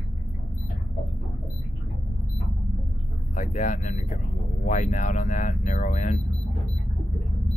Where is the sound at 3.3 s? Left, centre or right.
Left.